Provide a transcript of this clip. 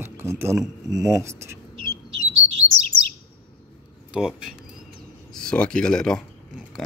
Cantando monstro. Top. Só aqui, galera, ó.